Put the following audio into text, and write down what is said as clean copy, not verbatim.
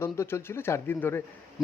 তদন্ত চলছিল 4 দিন ধরে।